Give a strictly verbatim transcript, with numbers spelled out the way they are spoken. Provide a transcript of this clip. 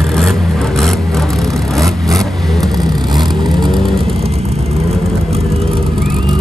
(no speech)